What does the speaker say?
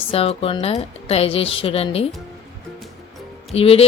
అవ్వకుండా ట్రై చేసి చూడండి. ఈ వీడియో.